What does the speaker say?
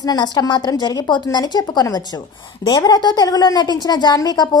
నష్టం మాత్రం జరిగిపోతుందని చెప్పుకొనవచ్చు. దేవరతో తెలుగులో నటించిన జాన్వీ కపూర్.